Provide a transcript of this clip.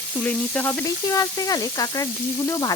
তুলে নিতে হবে। বেশি ভাজতে গেলে কাঁকড়ার ঘিগুলো ভালো।